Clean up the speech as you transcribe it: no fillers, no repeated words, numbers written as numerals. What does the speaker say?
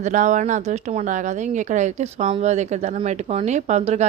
అది రావాలని అదృష్టం ఉండాలి కదా. ఇంక ఇక్కడైతే స్వామివారి దగ్గర దండం పెట్టుకొని పంతులు గారు.